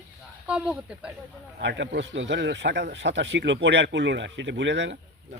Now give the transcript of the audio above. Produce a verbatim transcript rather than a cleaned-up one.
কমও হতে পারে। আর একটা প্রশ্ন, ধরেন সাঁতার সাঁতার শিখলো, পরে আর করলো না, সেটা ভুলে যায় না?